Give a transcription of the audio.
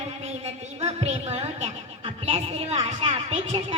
मेहनती व प्रेमळ होत्या. आपल्या सर्व आशा अपेक्षा.